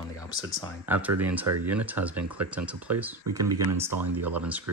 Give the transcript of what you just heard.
On the opposite side. After the entire unit has been clicked into place, we can begin installing the 11 screws.